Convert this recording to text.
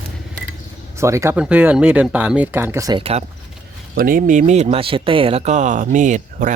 สวัสดีครับเพื่อนๆมีดเดินป่ามีดการเกษตรครับ วันนี้มีมีดมาเชเต้แล้วก็มีดแร